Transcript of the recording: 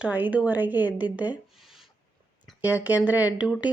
5:30ಗೆ ಎದ್ದಿದ್ದೆ. ಯಾಕೆಂದರೆ ಡ್ಯೂಟಿ.